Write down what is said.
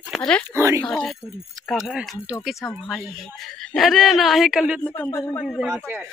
अरे अरे का है? हम तो के संभाल ले। अरे ना है कल इतना कम गिर जाएगा।